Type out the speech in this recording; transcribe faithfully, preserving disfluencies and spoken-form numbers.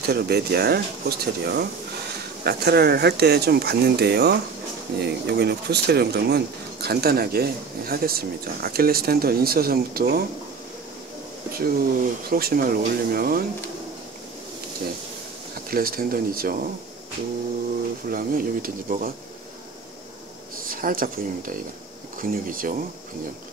Medial, posterior, lateral 할 때 좀 봤는데요. 예, 여기는 posterior. 그러면 간단하게 하겠습니다. Achilles tendon insertion부터 쭉 proximal로 올리면 이제 Achilles tendon이죠. 쭉 올라오면 여기 이제 뭐가 살짝 보입니다. 이거 근육이죠. 근육.